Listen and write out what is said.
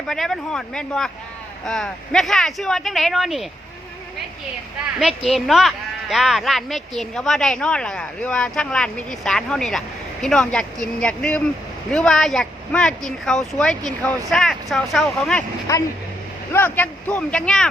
บ่ได้มันฮ้อนแม่นบ่ เออ แม่ค้าชื่อว่าจังไดเนาะนี่ แม่เจนจ้า แม่เจนเนาะ จ้า ร้านแม่เจนก็ว่าได้เนาะล่ะ หรือว่าทางร้านมิตรอีสานเฮานี่ล่ะ พี่น้องอยากกินอยากดื่ม หรือว่าอยากมากินข้าวสวยกินข้าวเช้า เช้าเขาไง อันเลิกจักทุ่มจักยา